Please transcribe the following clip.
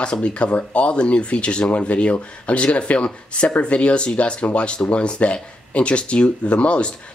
Possibly cover all the new features in one video. I'm just going to film separate videos so you guys can watch the ones that interest you the most.